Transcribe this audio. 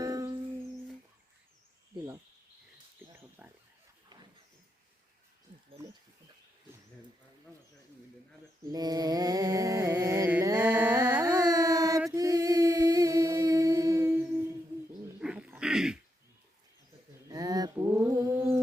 လဲၤလၢထွံ အပူ